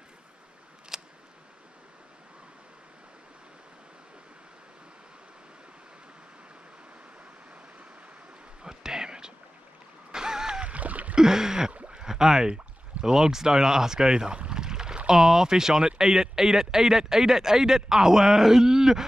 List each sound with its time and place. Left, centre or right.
0.9 s scissors: centre
8.6 s a sound: centre
10.6 s rowboat: right
11.1 s speech: centre
11.9 s rowboat: centre
13.0 s speech: centre
14.5 s pour: centre
15.0 s speech: centre